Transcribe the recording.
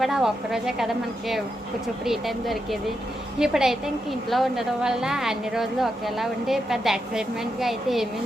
కూడా ఒక్కరోజే కదా మనకి కొంచెం ఫ్రీ టైం దొరికేది. ఇప్పుడైతే ఇంక ఇంట్లో ఉండడం వల్ల అన్ని రోజులు ఒకేలా ఉండి పెద్ద ఎక్సైట్మెంట్గా అయితే ఏమీ.